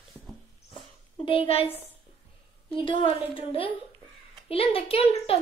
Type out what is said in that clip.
ദേ guys, ഇതും വന്നിട്ടുണ്ട്. ഇതിലെന്തൊക്കെയുണ്ട് കേട്ടോ.